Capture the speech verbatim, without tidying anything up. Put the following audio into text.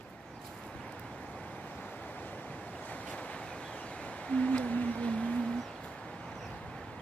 Ang daming bunga.